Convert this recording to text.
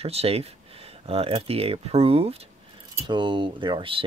Safe, FDA approved, so they are safe.